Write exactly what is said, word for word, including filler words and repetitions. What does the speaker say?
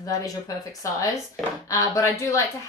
That is your perfect size. Uh, but I do like to